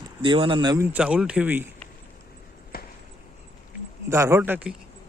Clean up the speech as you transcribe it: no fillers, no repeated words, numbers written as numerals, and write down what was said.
देवाना नवीन चाऊल ठेवी, दारव्हा टाकी.